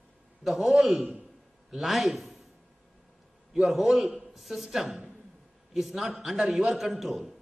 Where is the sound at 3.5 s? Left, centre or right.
Centre.